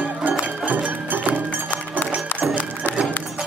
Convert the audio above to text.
(no speech)